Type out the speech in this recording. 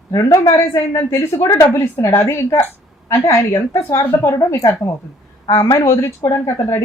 రెండో మ్యారేజ్ అయిందని తెలిసి కూడా డబ్బులు ఇస్తున్నాడు. అది ఇంకా అంటే ఆయన ఎంత స్వార్థపరుడో మీకు అర్థమవుతుంది. ఆ అమ్మాయిని వదిలించుకోవడానికి అతను రెడీ.